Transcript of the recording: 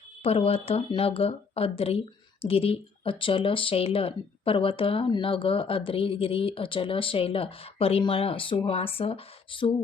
पर्वत नग अद्री गिरी अचल शैल. पर्वत नग अद्री गिरी अचल शैल. परिमळ सुवास.